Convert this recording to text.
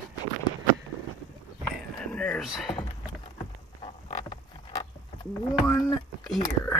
And then there's one here.